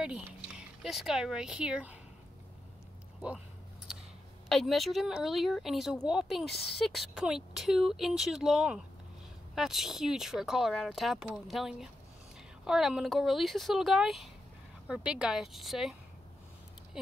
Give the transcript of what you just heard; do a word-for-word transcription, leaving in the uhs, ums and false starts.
Alrighty, this guy right here, well, I measured him earlier and he's a whopping six point two inches long. That's huge for a Colorado tadpole, I'm telling you. Alright, I'm gonna go release this little guy, or big guy I should say.